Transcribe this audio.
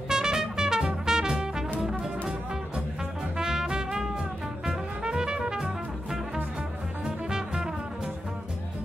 (no speech)